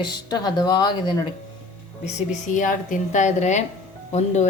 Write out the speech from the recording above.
ಎಷ್ಟು ಹದವಾಗಿದೆ ನೋಡಿ. ಬಿಸಿ ಬಿಸಿಯಾಗಿ ತಿಂತಾಯಿದ್ರೆ ಒಂದು.